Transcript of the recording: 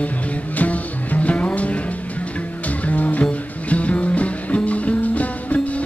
(no speech)